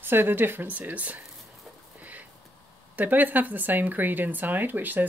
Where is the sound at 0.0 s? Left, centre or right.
Right.